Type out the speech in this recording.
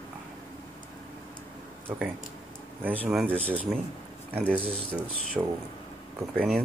Okay, ladies and gentlemen, this is me, and this is the show companion.